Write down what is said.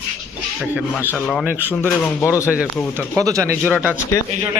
দেখেন মাশাআল্লাহ, অনেক সুন্দর এবং বড় সাইজের কবুতর। কত চান এই জোড়াটা আজকে? এই জোড়াটা।